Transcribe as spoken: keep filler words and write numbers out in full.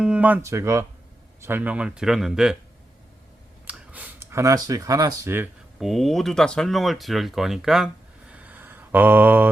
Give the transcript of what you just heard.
만 제가 설명을 드렸는데 하나씩 하나씩 모두 다 설명을 드릴 거니까 어.